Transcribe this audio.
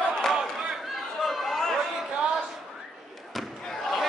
Work it, Kosh.